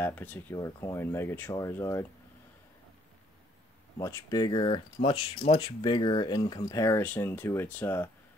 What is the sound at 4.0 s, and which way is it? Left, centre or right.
Speech, centre.